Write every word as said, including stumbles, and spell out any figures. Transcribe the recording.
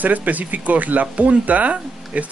Ser específicos, la punta.